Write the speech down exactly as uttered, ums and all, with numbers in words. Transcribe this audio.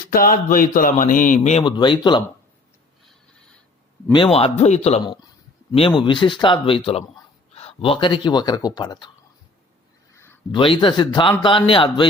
విశిష్టాద్వైతులమని. మేము ద్వైతులము, మేము అద్వైతులము, మేము విశిష్టాద్వైతులము. ఒకరికి ఒకరికి పడదు. ద్వైత సిద్ధాంతాన్ని అద్వైత.